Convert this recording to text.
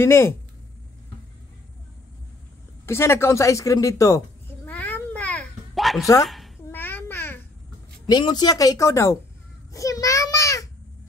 Dini. Kinsa nagkaon sa ice cream dito? Si Mama. Unsa? Si Mama. Niingon siya kay ikaw daw. Si Mama.